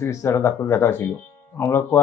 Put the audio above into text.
চিকিৎসা একটা ডাক্তার দেখাইছিল। আমরা।